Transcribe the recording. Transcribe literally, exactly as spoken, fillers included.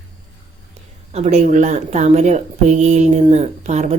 അവിടെയുള്ള താമര പൊയ്കയിൽ നിന്ന് പാർവതി.